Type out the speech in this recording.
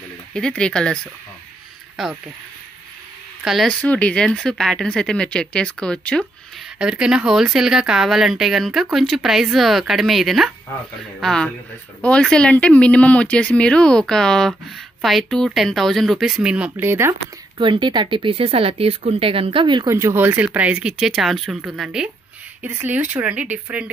ఇది 3 colours. Okay, colours, designs, patterns అయితే మీరు చెక్ చేసుకోవచ్చు. ఎవరికైనా హోల్సేల్గా కావాలంటే కనుక కొంచెం ప్రైస్ కడిమే ఇదేనా? హోల్సేల్ అంటే మినిమం వచ్చేసి మీరు ఒక 5,000 to 10,000 rupees minimum, లేదా 20-30 పీసెస్ అలా తీసుకుంటే కనుక వీళ్ళు కొంచెం హోల్సేల్ ప్రైస్కి ఇచ్చే ఛాన్స్ ఉంటుందండి. ఇది స్లీవ్స్ చూడండి, డిఫరెంట్.